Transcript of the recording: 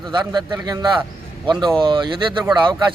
ಧರ್ಮದತ್ತಿಲಿಂದ ಒಂದು ಇದಿದ್ರು ಕೂಡ ಅವಕಾಶ.